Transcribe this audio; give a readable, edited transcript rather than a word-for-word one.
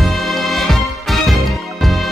(no speech)